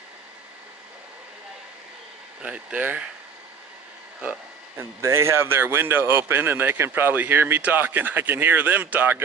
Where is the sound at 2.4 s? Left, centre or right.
Right.